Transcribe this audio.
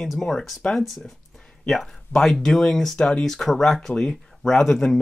More expensive. Yeah, by doing studies correctly rather than